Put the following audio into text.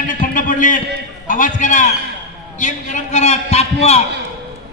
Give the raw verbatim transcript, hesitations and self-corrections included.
थंड पडले, आवाज करा, गेम गरम करा, तापवा.